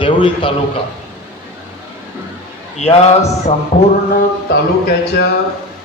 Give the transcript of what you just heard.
देवळी तालुका या संपूर्ण तालुक्याच्या.